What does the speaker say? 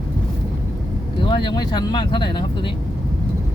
ถือว่ายังไม่ชันมากเท่าไหร่นะครับตัวนี้